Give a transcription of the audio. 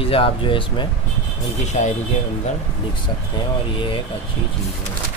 चीज़ें आप जो है इसमें उनकी शायरी के अंदर लिख सकते हैं और ये एक अच्छी चीज़ है।